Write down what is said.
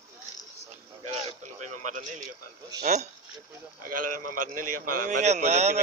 A galera quando vem mamada nem liga pra nada. Hã? A galera mamada nem liga pra nada. Mas Não liga nada. depois aqui.